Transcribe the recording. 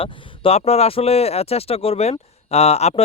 তো আপনারা আসলে চেষ্টা করবেন আপনার।